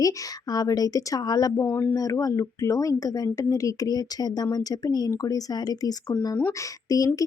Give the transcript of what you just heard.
ఆవిడైతే చాలా బాగున్నారు ఆ లుక్లో. ఇంకా వెంటనే రీక్రియేట్ చేద్దామని చెప్పి నేను కూడా ఈ శారీ తీసుకున్నాను. దీనికి.